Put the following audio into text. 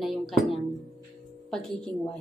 Na yung kanyang pagiging white.